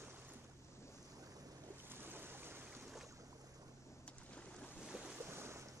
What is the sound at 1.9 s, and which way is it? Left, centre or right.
Boat, right.